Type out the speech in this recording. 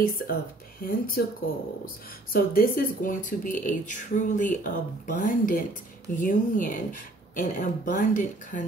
Ace of Pentacles. So this is going to be a truly abundant union, an abundant